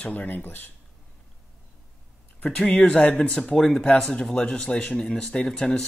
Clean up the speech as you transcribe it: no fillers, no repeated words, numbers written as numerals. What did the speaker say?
To learn English. For 2 years, I have been supporting the passage of legislation in the state of Tennessee.